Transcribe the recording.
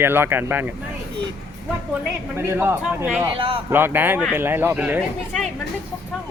รียนลอกการบ้านกัน ไม่ว่าตัวเลขมันไม่ครบช่องไง ลอกได้ไม่เป็นไรลอกไปเลย ไม่ใช่ มันไม่ครบช่อง